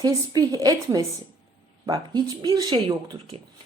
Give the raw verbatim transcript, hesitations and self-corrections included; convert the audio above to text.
tesbih etmesin. Bak, hiçbir şey yoktur ki.